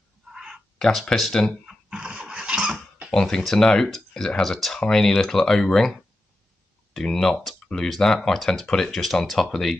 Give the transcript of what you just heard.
Gas piston. One thing to note is it has a tiny little O-ring. Do not lose that. I tend to put it just on top of the